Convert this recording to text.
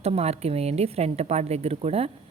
Marking వేయండి. Front part దగ్గర కూడా.